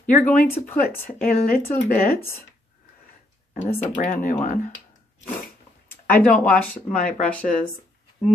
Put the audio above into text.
You're going to put a little bit, and this is a brand new one. I don't wash my brushes.